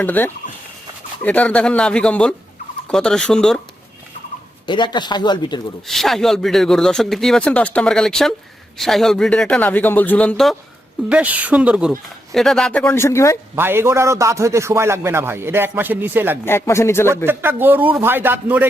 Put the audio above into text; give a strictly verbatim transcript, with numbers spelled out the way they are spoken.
এটাতে এটার দেখেন নাভি কম্বল কতটা সুন্দর। এটা একটা শাহিওয়াল বিটের গরু। শাহিওয়াল ব্রিডের গরু। দর্শক দেখতেই পাচ্ছেন দশ নম্বর কালেকশন, শাহিওয়াল ব্রিডের একটা নাভি কম্বল ঝুলন্ত বেশ সুন্দর গরু। এটা দাঁতের কন্ডিশন কি ভাই? ভাই এগোটারও দাঁত হইতে সময় লাগবে না ভাই, এটা এক মাসের নিচে লাগবে। এক মাসের নিচে লাগবে। প্রত্যেকটা গরুর ভাই দাঁত নড়ে।